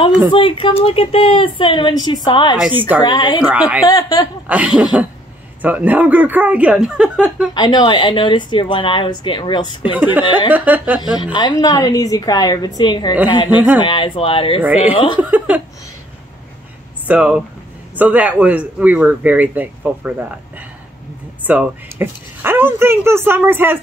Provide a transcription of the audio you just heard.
I was like, come look at this. And when she saw it, she cried. To cry. So now I'm going to cry again. I know, I noticed your one eye was getting real squinty there. I'm not an easy crier, but seeing her cry makes my eyes water. Right? So that was, we were very thankful for that. So I don't think the Summers has